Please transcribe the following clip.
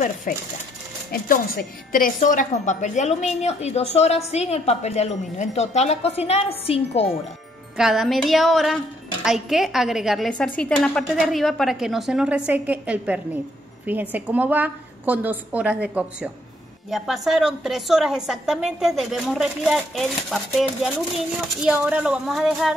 Perfecta. Entonces, 3 horas con papel de aluminio y 2 horas sin el papel de aluminio. En total a cocinar 5 horas. Cada media hora hay que agregarle salsita en la parte de arriba para que no se nos reseque el pernil. Fíjense cómo va con 2 horas de cocción. Ya pasaron 3 horas exactamente, debemos retirar el papel de aluminio y ahora lo vamos a dejar.